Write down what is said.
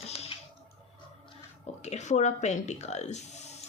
Okay, Four of Pentacles.